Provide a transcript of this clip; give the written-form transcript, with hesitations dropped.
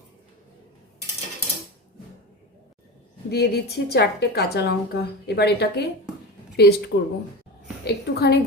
দিয়ে দিচ্ছি 4টে কাঁচা লঙ্কা। এবার এটাকে পেস্ট করব। একটুখানি।